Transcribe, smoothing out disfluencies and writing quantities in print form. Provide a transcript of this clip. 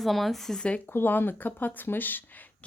Zaman size kulağını kapatmış.